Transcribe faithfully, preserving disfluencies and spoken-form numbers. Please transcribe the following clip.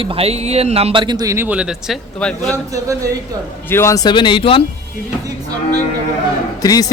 ভাইয়ের নাম্বার কিন্তু ইনি বলে দিচ্ছে। তো ভাই বলে Seven eight one zero one seven eight one three six one nine double three.